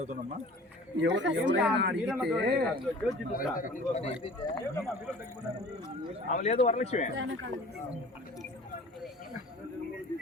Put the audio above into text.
ఎవరైనా అడిగితే. ఆమె లేదు వరలక్ష్మి.